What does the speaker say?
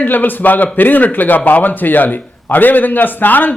Levels బాగా పెరిగినట్లుగా భావం చేయాలి. అదేవిధంగా స్నానం